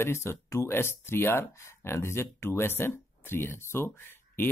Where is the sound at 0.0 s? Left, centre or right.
Left.